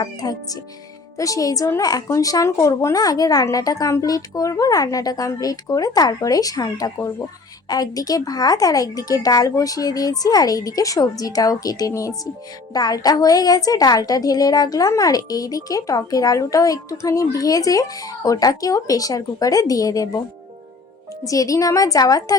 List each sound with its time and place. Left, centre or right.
0.0 s a woman's voice: left
12.7 s a woman's voice: left
21.2 s a woman's voice: left